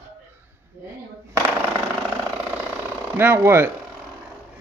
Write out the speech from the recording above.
Now what?